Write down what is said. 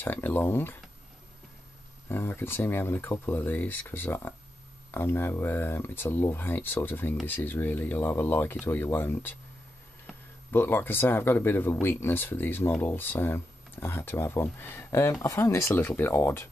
Take me long. I can see me having a couple of these because I know it's a love-hate sort of thing. This is really, you'll either like it or you won't. But like I say, I've got a bit of a weakness for these models, so I had to have one. I find this a little bit odd.